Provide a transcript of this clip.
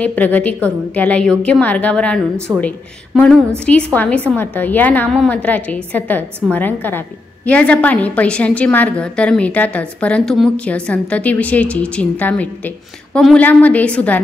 प्रगती करून त्याला योग्य मार्गावर आणून सोडेल. म्हणून श्री स्वामी समर्थ या नाममंत्राचे सतत स्मरण करावे. या जपाने पैशांचे मार्ग तर मिळतातच, परंतु मुख्य संततीविषयीची चिंता मिटते व मुलांमध्ये सुधारणा.